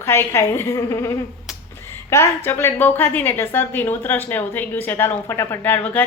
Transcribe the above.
ખાઈ ખાઈને. કા ચોકલેટ બહુ ખાધી ને એટલે શરદી ને ઉધરસ ને એવું થઈ ગયું છે. ચાલો, હું ફટાફટ દાળ વઘારી.